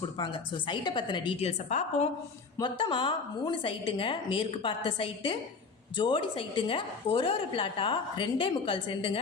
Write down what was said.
கொடுப்பாங்க. ஸோ சைட்டை பற்றின டீட்டெயில்ஸை பார்ப்போம். மொத்தமாக 3 சைட்டுங்க. மேற்கு பார்த்த சைட்டு, ஜோடி சைட்டுங்க. ஒரு ஒரு பிளாட்டாக 2.75 சென்ட்டுங்க.